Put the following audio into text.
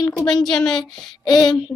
Odcinku będziemy.